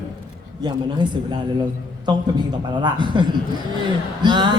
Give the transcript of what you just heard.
อย่ามานั่งให้เสียเวลาเลยเราต้องไปเพลงต่อไปแล้วล่ะ อ่า